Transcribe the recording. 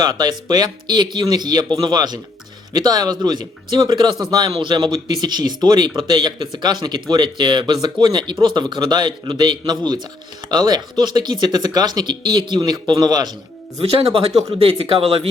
Та СП і які в них є повноваження. Вітаю вас, друзі! Всі ми прекрасно знаємо вже, мабуть, тисячі історій про те, як ТЦКшники творять беззаконня і просто викрадають людей на вулицях. Але хто ж такі ці ТЦКшники і які у них повноваження? Звичайно, багатьох людей цікавила